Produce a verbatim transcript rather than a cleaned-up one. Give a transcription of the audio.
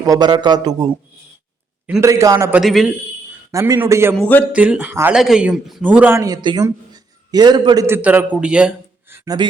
வபரகாத்துகு. இன்றைக்கான பதிவில் நம்மினுடைய முகத்தில் அழகையும் நூறானியத்தையும் ஏற்படுத்தி தரக்கூடிய நபி.